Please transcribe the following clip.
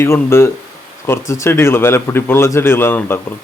കൊണ്ട് കുറച്ച് ചെടികൾ, വിലപിടിപ്പുള്ള ചെടികളാണ് കേട്ടോ.